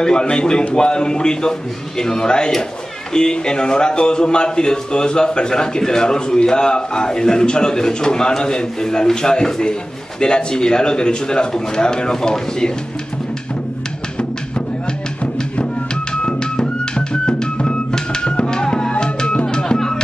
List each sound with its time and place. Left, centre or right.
0.0 s speech: left
17.1 s music: left